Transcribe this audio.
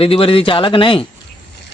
ખરીદી બરીદી ચાલે કે નહીં?